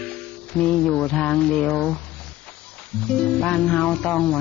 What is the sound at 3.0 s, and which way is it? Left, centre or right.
Music, left.